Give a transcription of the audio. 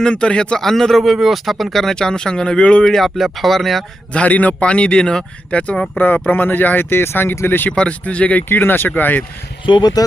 नंतर ह्याचं अन्नद्रव्य व्यवस्थापन करण्याच्या अनुषंगानं वेळोवेळी आपल्या फवारण्या, झारीनं पाणी देणं, त्याचं प्रमाण जे आहे ते सांगितलेले शिफारसीतील जे काही कीटकनाशकं आहेत, सोबतच.